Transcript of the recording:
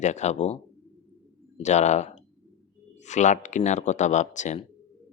দেখাবো যারা ফ্ল্যাট কেনার কথা ভাবছেন।